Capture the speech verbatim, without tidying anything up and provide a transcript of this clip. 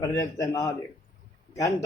ప్రదర్శనాలు. గంట.